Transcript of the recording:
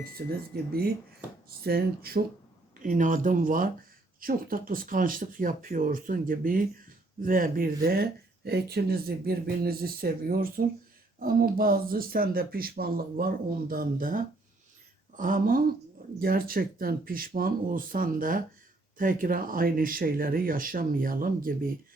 Gibi sen çok inadın var. Çok da kıskançlık yapıyorsun gibi ve bir de ikinizi birbirinizi seviyorsun. Ama bazı sende pişmanlık var ondan da. Ama gerçekten pişman olsan da tekrar aynı şeyleri yaşamayalım gibi.